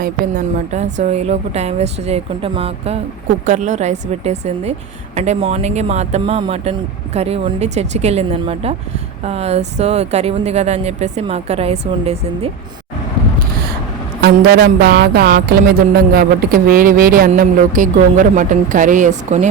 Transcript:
అయిపోయిందనమాట. సో ఈలోపు time waste చేయకుండా మా అక్క కుక్కర్లో రైస్ పెట్టేసింది. అంటే మార్నింగే మా అత్తమ్మ మటన్ కర్రీ వండి చర్చికి వెళ్ళింది అనమాట. సో కర్రీ ఉంది కదా అని చెప్పేసి మా అక్క రైస్ వండేసింది. అందరం బాగా ఆకలి మీద ఉండం కాబట్టి వేడి వేడి అన్నంలోకి గోంగూర మటన్ కర్రీ వేసుకొని.